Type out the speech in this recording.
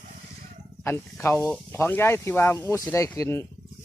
อันเขาของย้ายที่ว่าหมูสิได้ขึ้น